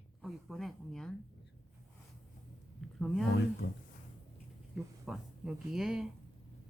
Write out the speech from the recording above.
어, 6번에. 어, 미안. 그러면 6번. 6번 여기에.